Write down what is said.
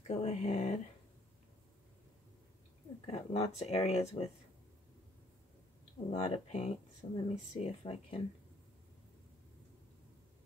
Go ahead. I've got lots of areas with a lot of paint, so let me see if I can.